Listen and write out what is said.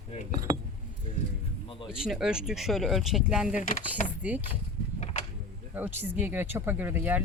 İçini ölçtük, şöyle ölçeklendirdik, çizdik. Ve o çizgiye göre, çapa göre de.